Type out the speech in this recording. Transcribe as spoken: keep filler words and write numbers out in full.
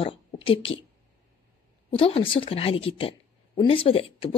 وبتبكي، وطبعا الصوت كان عالي جدا والناس بدأت تبص.